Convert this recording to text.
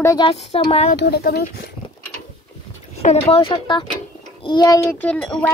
जास्त, मागं थोडे कमी. आणि पाहू शकता या याचे.